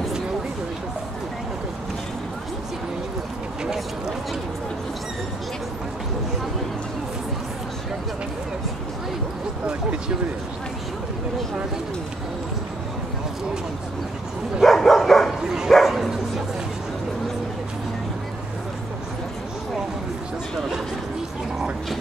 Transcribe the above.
Она кочевряет. Сейчас хорошо.